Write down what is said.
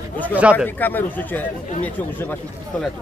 Żaden. Już chyba bardziej kamer umiecie używać niż pistoletów.